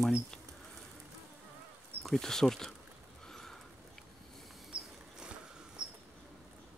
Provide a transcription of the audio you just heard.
Маленький. Какой-то сорт.